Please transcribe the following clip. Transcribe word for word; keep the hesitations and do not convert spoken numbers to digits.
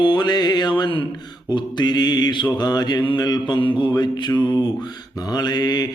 പോലെ അവൻ ഒത്തിരി സ്വകാര്യങ്ങൾ പങ്കുവച്ചു. നാളെ.